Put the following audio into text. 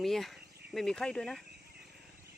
มีไม่มีไข่ด้วยนะ